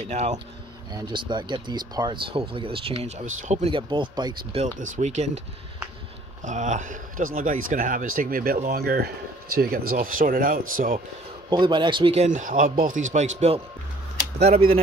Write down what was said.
Now and just get these parts, hopefully get this changed. I was hoping to get both bikes built this weekend. It doesn't look like it's going to happen. It's taking me a bit longer to get this all sorted out, so hopefully by next weekend I'll have both these bikes built. But that'll be the next.